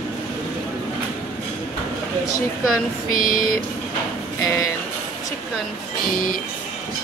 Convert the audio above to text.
Chicken feet and chicken feet.